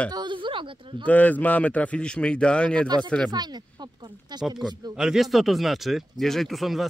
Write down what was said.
To od wroga trochę. To jest, mamy, trafiliśmy idealnie dwa srebrne. Fajny popcorn. Też Popcorn. Kiedyś był. Ale wiesz, co to znaczy? Jeżeli tu są dwa